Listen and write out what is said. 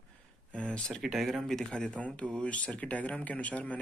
Circuit diagram भी दिखा देता हूँ। तो इस सर्किट डायग्राम के अनुसार मैंने